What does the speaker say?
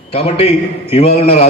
కాబట్టి ఇవాళ ఉన్న.